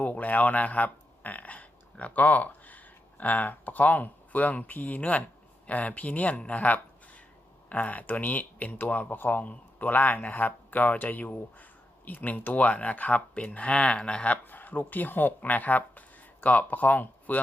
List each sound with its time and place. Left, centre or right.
0.0 s speech: left
14.4 s speech: left